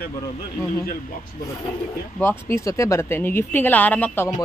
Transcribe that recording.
ಬರೋದು individual box ಬರುತ್ತೆ ಇದಕ್ಕೆ. ಬಾಕ್ಸ್ ಪೀಸ್ ಜೊತೆ ಬರುತ್ತೆ. ನೀವು ಗಿಫ್ಟಿಂಗ್ ಎಲ್ಲ ಆರಾಮಾಗಿ ತಗೊಬೋದು.